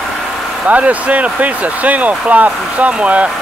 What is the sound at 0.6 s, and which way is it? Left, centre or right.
Speech, right.